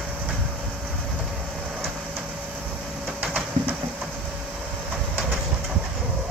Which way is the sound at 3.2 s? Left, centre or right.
Right.